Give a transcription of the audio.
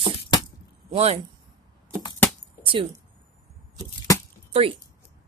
1, 2, 3.